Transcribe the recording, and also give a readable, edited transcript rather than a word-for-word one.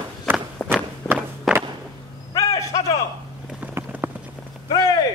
Press, সাজো। 3।